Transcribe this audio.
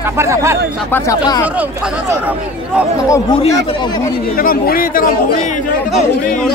Sabar, sabar. Sabar, sabar. Teko mburi, teko mburi. Teko mburi, teko mburi, teko mburi.